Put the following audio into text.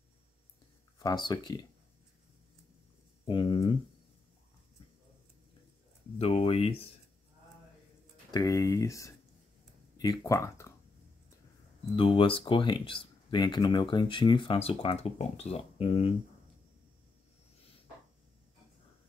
Faço aqui 1, 2, 3 e 4. Duas correntes. Venho aqui no meu cantinho e faço 4 pontos, ó. 1,